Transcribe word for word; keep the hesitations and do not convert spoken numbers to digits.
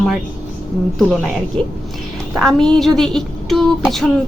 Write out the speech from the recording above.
আমার তুলনায় আর কি। তো আমি যদি একটু পেছন।